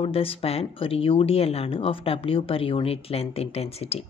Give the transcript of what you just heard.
The span ഒരു UDL ആണ് of W per unit length intensity.